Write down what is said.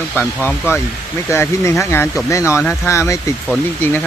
รื่องปั่นพร้อมก็อีกไม่เกินอาทิตย์หนึ่งฮะงานจบแน่นอนฮะถ้าไม่ติดฝนจริงๆนะครับ